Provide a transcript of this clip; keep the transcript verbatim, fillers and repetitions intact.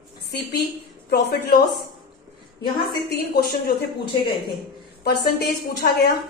C P, profit loss, यहां से तीन क्वेश्चन जो थे पूछे गए थे। परसेंटेज पूछा गया।